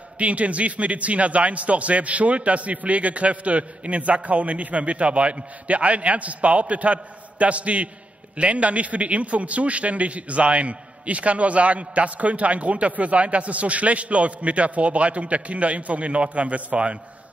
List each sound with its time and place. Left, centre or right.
0.2 s a man's voice: right